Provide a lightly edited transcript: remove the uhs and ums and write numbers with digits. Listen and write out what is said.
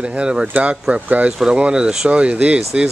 Ahead of our dock prep, guys, but I wanted to show you these. These